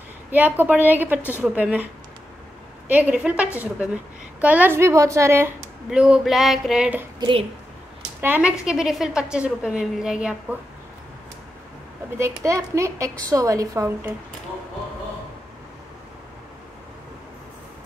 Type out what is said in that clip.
ये आपको पड़ जाएगी 25 रुपये में, एक रिफिल 25 रुपये में। कलर्स भी बहुत सारे हैं, blue, black, red, green. Primax की भी रिफिल 25 रुपये में मिल जाएगी आपको। अभी देखते हैं अपने एक्सो वाली फाउंटेन।